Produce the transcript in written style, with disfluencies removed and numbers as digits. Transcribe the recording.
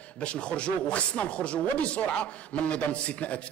باش نخرجوا، وخصنا نخرجوا وبسرعة من نظام الاستثناءات.